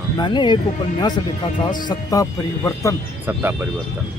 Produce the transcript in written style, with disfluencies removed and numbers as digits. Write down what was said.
मैंने एक उपन्यास लिखा था, सत्ता परिवर्तन। सत्ता परिवर्तन।